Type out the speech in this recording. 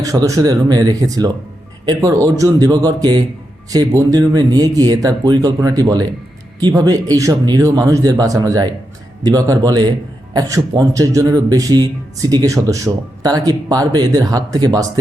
সদস্যদের রুমে রেখেছিল। এরপর অর্জুন দিবাকরকে সেই বন্দি রুমে নিয়ে গিয়ে তার পরিকল্পনাটি বলে, কিভাবে এইসব নিরীহ মানুষদের বাঁচানো যায়। দিবাকর বলে, 150 জনেরও বেশি সিটিকে সদস্য, তারা কি পারবে এদের হাত থেকে বাঁচতে?